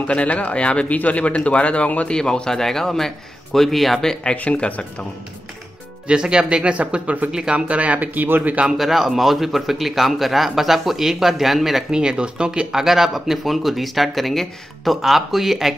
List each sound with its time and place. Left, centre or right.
0.0 s speech: left
2.1 s a man's voice: centre
4.4 s speech: left
6.0 s speech: centre; by 8.5 s right
8.7 s a man's voice: centre
11.9 s a man's voice: centre